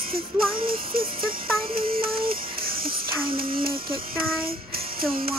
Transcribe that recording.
As long as you survive the night, just trying to make it right. Don't want.